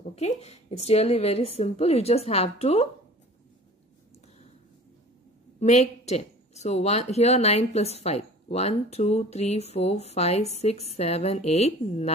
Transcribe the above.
Okay, it's really very simple. You just have to make 10. So 1 here 9 plus 5. 1, 2, 3, 4, 5, 6, 7, 8, 9.